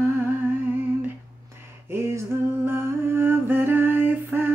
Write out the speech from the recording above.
Is the love that I found.